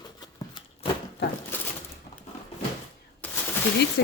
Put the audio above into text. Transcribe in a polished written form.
Так. Дивіться,